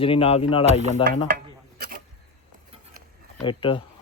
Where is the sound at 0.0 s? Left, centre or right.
Centre.